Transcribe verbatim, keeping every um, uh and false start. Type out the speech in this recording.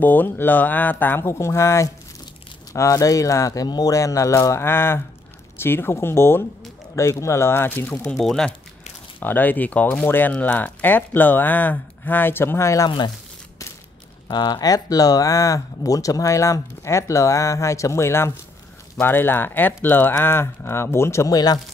bốn, L A tám không không hai. À, đây là cái model là L A chín không không bốn. Đây cũng là L A chín không không bốn này. Ở đây thì có cái model là ét lờ a hai chấm hai lăm này, à, ét lờ a bốn chấm hai lăm, ét lờ a hai chấm mười lăm và đây là ét lờ a bốn chấm mười lăm.